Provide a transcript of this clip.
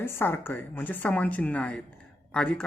सारखं आहे, म्हणजे समान चिन्ह आहेत. अधिक.